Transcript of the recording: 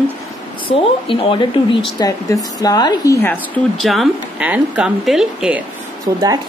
So in order to reach this flower, he has to jump and come till here, so that